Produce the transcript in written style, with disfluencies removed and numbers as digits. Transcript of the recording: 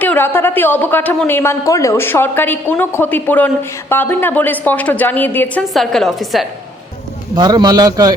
কেউ রাতারাতি অবকাঠামো নির্মাণ করলেও সরকারি কোনো ক্ষতিপূরণ পাবেন না বলে স্পষ্ট জানিয়ে দিয়েছেন সার্কেল অফিসার। भारतमाला का।